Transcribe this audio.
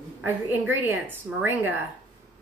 Ingredients: moringa.